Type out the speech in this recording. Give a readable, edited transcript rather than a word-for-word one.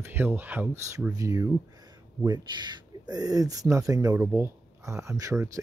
Hill House review, which it's nothing notable. I'm sure it's